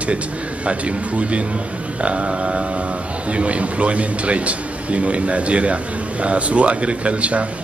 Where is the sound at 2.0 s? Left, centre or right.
Right.